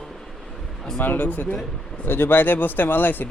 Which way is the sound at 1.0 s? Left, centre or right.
Left.